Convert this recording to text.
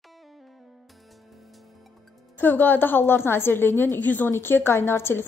Fövqəladə Hallar Nazirliyinin 112 qaynar telefon.